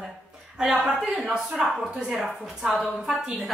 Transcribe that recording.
Allora, a parte che il nostro rapporto si è rafforzato, infatti.